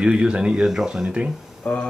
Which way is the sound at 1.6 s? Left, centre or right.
Left.